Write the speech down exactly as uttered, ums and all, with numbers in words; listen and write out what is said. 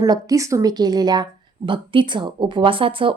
नक्कीच तुम्ही केलेल्या भक्तीचं, उपवासाचं.